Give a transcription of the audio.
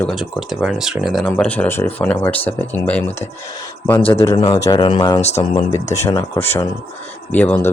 যোগাযোগ করতে পারেন স্ক্রিনে দেওয়া নাম্বারে, সরাসরি ফোনে, হোয়াটসঅ্যাপে কিংবা ইমোতে। বানজাদুর উচ্চারণ, মারণ, স্তম্ভন, বিদ্বেষণ, আকর্ষণ, বিয়ে বন্ধ।